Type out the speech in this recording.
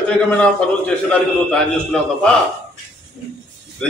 వ్యతిరేకమైన పనులు చేసేదానికి నువ్వు తయారు చేసుకున్నావు తప్ప.